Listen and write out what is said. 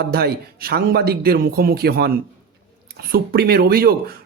সাংবাদিকদের মুখোমুখি হন। সুপ্রিমের অভিযোগ,